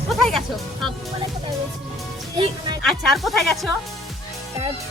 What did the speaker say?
কোথায় গেছো? আচ্ছা, আর কোথায় গেছো?